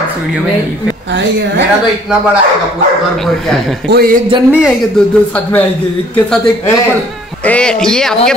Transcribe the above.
Video में। आएगा। मेरा तो इतना बड़ा आएगा, पूरा घर भर के आएगा। वो एक जन नहीं आएगा, दो दो साथ में आएंगे, एक के साथ एक कपल। ए, ये आपके।